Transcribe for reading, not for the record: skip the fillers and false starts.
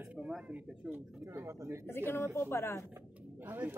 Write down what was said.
Así que no me puedo parar.